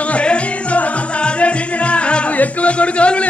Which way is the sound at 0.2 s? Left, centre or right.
Left.